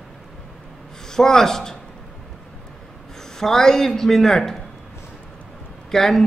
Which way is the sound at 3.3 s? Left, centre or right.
Centre.